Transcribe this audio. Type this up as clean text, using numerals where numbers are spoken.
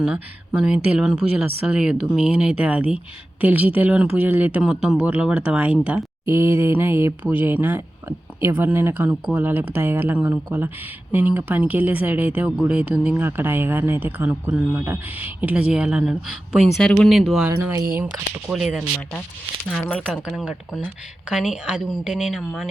మనం ఏం తెలియని పూజలు అస్సలు చేయొద్దు. మెయిన్ అయితే అది. తెలిసి తెలియని పూజలు చేస్తే మొత్తం బోర్ల పడతాం ఆయింత. ఏదైనా ఏ పూజ అయినా ఎవరినైనా కనుక్కోవాలా, లేకపోతే అయ్యగారులను కనుక్కోవాలా. నేను ఇంకా పనికి వెళ్ళే సైడ్ అయితే ఒక గుడి అవుతుంది, ఇంకా అక్కడ అయ్యగారిని అయితే కనుక్కున్నాను అనమాట. ఇట్లా చేయాలన్నాడు. పోయినసారి కూడా నేను ద్వారణం అవి ఏం కట్టుకోలేదన్నమాట, నార్మల్ కంకణం కట్టుకున్నా. కానీ అది ఉంటేనేనమ్మా.